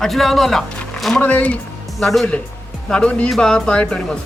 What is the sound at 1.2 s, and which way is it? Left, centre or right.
Speech, left.